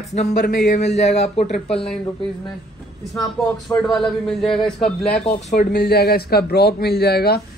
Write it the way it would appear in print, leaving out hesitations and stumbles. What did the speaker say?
Number में ये मिल जाएगा आपको 999 रुपीज़ में। इसमें आपको ऑक्सफोर्ड वाला भी मिल जाएगा, इसका ब्लैक ऑक्सफोर्ड मिल जाएगा, इसका ब्रॉक मिल जाएगा।